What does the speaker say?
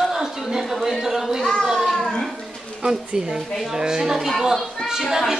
Und sie haben Freude.